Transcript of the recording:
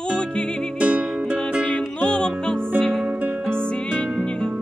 Руки на кленовом холсте осеннем.